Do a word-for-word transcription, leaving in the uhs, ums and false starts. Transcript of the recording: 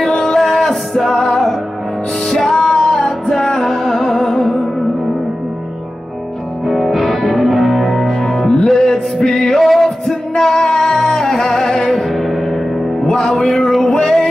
Last star shot down. Let's be off tonight while we're away.